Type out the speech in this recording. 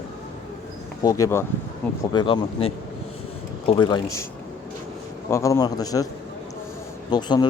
Pogeba mı Pobega mı ne? Pobega'ymış. Bakalım arkadaşlar. 94.